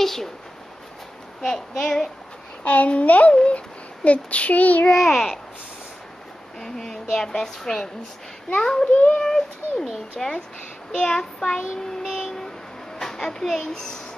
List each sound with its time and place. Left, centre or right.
0.0 s speech: centre
1.4 s a woman's voice: centre
2.6 s a child's voice: left
3.3 s child singing: left
4.9 s a woman's voice: centre
6.6 s a woman's voice: centre
8.9 s a child's voice: left
9.2 s a woman's voice: centre
13.0 s a child's voice: centre